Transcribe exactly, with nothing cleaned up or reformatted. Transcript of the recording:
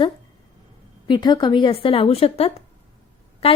पिठं कमी जास्त लागू शकतात. काय.